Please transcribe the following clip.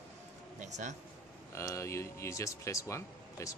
Next, huh? You just place one. Place.